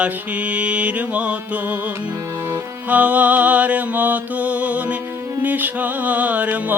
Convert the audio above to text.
হাসির মতন, হাওয়ার মতন, নেশার।